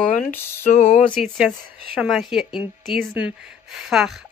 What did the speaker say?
Und so sieht es jetzt schon mal hier in diesem Fach